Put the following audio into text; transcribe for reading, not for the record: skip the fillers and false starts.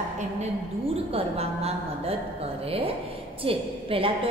એમને દૂર કરવામાં મદદ કરે છે. પહેલાં તો.